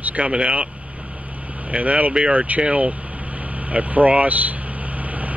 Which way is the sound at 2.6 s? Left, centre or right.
Right.